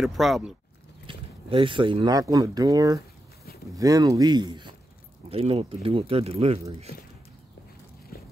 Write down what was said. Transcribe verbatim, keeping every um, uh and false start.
A problem. They say knock on the door, then leave. They know what to do with their deliveries.